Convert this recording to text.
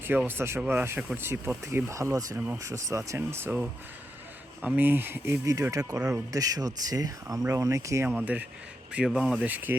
কী অবস্থা সবার? আশা করছি প্রত্যেকেই ভালো আছেন এবং সুস্থ আছেন। সো আমি এই ভিডিওটা করার উদ্দেশ্য হচ্ছে, আমরা অনেকেই আমাদের প্রিয় বাংলাদেশকে